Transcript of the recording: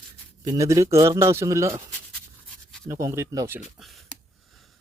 പിന്നെ ഇതിൽ കയറേണ്ട ആവശ്യമൊന്നുമില്ല, പിന്നെ കോൺക്രീറ്റിന്റെ ആവശ്യമില്ല.